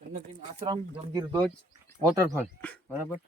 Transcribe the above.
જન્મદિન આશ્રમ, જમજીર ધોધ, વોટરફોલ, બરાબર.